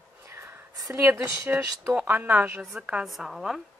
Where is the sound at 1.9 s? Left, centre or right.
Right.